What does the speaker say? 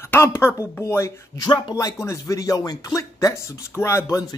I'm Purple Boy. Drop a like on this video and click that subscribe button so